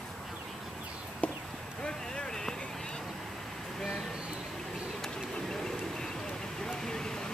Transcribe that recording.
Good. There it is. Ben. Get up here.